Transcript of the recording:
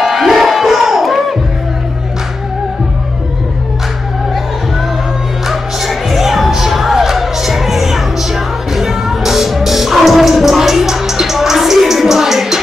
Let's go! Check me out, y'all. Check me out, y'all. I want the party. I see everybody.